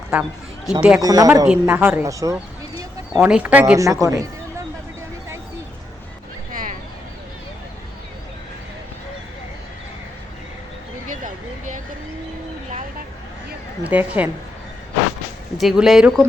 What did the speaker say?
কিন্তু এখন আমার ঘেন্না হরে, অনেকটা ঘেন্না করে। দেখেন যেগুলো এরকম।